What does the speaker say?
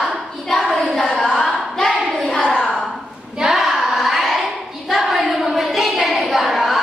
Kita perlu jaga dan pelihara. Dan kita perlu mementingkan negara.